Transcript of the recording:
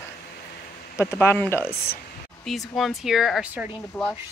But the bottom does. These ones here are starting to blush.